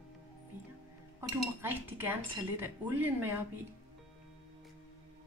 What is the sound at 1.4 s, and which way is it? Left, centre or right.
Dishes, centre.